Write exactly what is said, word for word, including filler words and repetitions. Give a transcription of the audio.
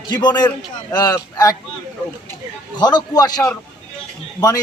জীবনের আহ, এক ঘন কুয়াশার মানে।